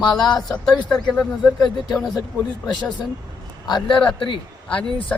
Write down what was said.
मला 27 तारखेला नजरकैदेत ठेवण्यासाठी पोलीस प्रशासन आदल्या रात्री आणि.